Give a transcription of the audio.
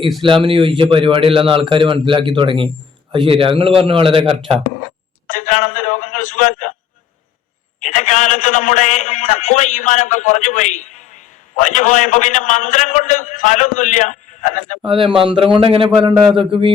ഇസ്ലാമിന് യോജിച്ച പരിപാടിയല്ലെന്ന് ആൾക്കാർ മനസ്സിലാക്കി തുടങ്ങി. അത് ശരി, നിങ്ങൾ പറഞ്ഞു വളരെ കറക്റ്റാ. വെച്ചിട്ടാണെന്ന് രോഗങ്ങൾ സുഖാക്കുക. ഇടക്കാലത്ത് നമ്മുടെ തഖ്വ ഈമാനൊക്കെ കുറഞ്ഞു പോയി. കുറഞ്ഞു പോയപ്പോ പിന്നെ മന്ത്രം കൊണ്ട് ഫലമൊന്നുമില്ല. കാരണം അതെ, മന്ത്രം കൊണ്ട് എങ്ങനെ ഫലം ഉണ്ടാകും? അതൊക്കെ.